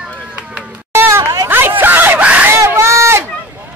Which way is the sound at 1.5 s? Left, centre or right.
Right.